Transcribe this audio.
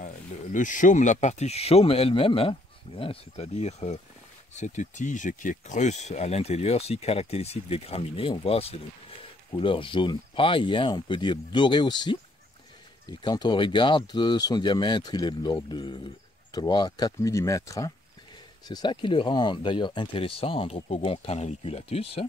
Le chaume, la partie chaume elle-même, hein, c'est-à-dire cette tige qui est creuse à l'intérieur, si caractéristique des graminées, on voit c'est de couleur jaune paille, hein, on peut dire doré aussi. Et quand on regarde son diamètre, il est de l'ordre de 3-4 mm. Hein. C'est ça qui le rend d'ailleurs intéressant, Andropogon canaliculatus.